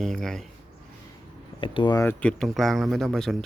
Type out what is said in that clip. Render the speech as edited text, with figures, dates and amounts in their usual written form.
ยังไง ไอตัวจุดตรงกลางเราไม่ต้องไปสน